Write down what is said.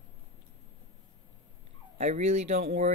I really don't worry.